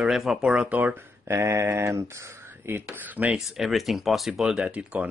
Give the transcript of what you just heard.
Evaporator, and it makes everything possible that it can